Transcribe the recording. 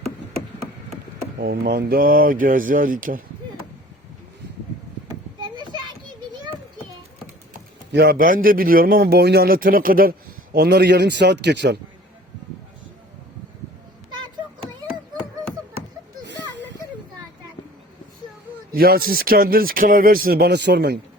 Ormanda gezer iken. Ben o şarkıyı biliyorum ki. Ya ben de biliyorum ama bu oyunu anlatana kadar onları yarım saat geçer. Ben çok kolay hızlı hızlı hızlı hızlı anlatırım zaten. Şu bu. Ya siz kendiniz karar verirsiniz, bana sormayın.